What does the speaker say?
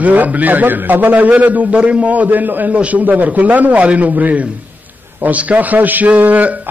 בלי הילד. אבל הילד הוא בריא מאוד, אין לו שום דבר. כולנו עלינו בריאים. אז ככה.